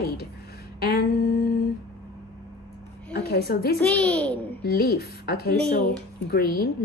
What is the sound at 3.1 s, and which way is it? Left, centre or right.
Speech, left.